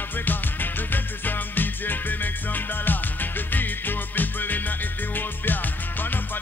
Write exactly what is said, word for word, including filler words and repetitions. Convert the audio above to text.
Africa. They send for some D J, they make some dollar. They feed poor people in Ethiopia.